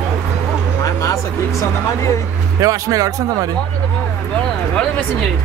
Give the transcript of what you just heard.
Mais massa aqui que Santa Maria, hein? Eu acho melhor que Santa Maria. Agora vai ser direito.